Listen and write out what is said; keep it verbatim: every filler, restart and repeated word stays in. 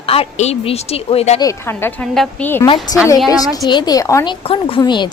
আর এই বৃষ্টি ওয়েদারে ঠান্ডা ঠান্ডা পেয়ে আমার ছেলে বেশ আমি আর আমার খেয়ে দিয়ে অনেকক্ষণ ঘুমিয়েছে।